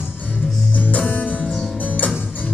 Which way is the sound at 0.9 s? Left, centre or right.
Left.